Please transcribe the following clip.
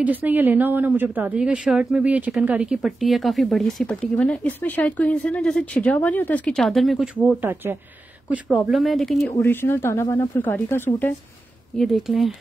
जिसने ये लेना हुआ ना मुझे बता दीजिएगा। शर्ट में भी ये चिकनकारी की पट्टी है, काफ़ी बड़ी सी पट्टी की बना है। इसमें शायद कोई से ना जैसे छिजा हुआ नहीं होता, इसकी चादर में कुछ वो टच है, कुछ प्रॉब्लम है, लेकिन ये ओरिजिनल ताना बाना फुलकारी का सूट है। ये देख लें।